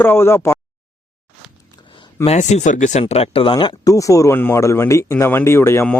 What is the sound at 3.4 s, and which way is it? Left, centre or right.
Speech, left.